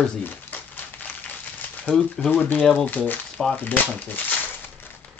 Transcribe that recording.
Who would be able to spot the differences?